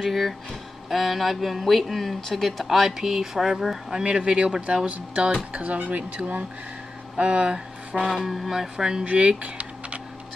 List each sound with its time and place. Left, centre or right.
0.0 s speech: centre
4.0 s speech: right
4.8 s speech: right
8.1 s speech: centre
9.0 s speech: right